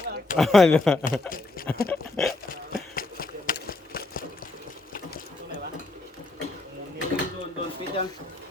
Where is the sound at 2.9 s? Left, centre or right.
Left.